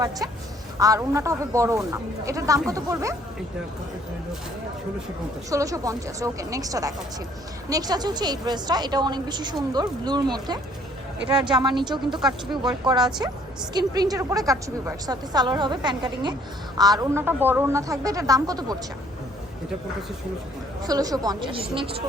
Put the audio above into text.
পাচ্ছেন। আর ওড়নাটা হবে বড় ওড়না। এটার দাম কত পড়বে? এটা পড়তেছে হলো 1650। 1650। ওকে, নেক্সটটা দেখাচ্ছি। নেক্সট আছে হচ্ছে এই ড্রেসটা, এটা অনেক বেশি সুন্দর ব্লুর মধ্যে। এটার জামার নিচেও কিন্তু কাটচুপি ওয়ার্ক করা আছে, স্কিন প্রিন্টের উপরে কাটচুপি ওয়ার্ক, সাথে সালোয়ার হবে প্যান কাটিংয়ে। আর ওড়নাটা বড় ওড়না থাকবে। এটার দাম কত পড়ছে? এটা পড়তেছে 1650। 1650। নেক্সট।